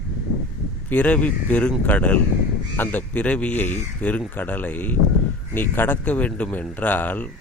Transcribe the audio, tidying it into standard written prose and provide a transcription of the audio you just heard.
பிறவி பெருங்கடல், அந்த பிறவியை பெருங்கடலை நீ கடக்க வேண்டும் என்றால்.